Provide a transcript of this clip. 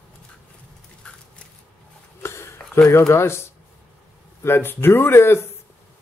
So there you go, guys. Let's do this.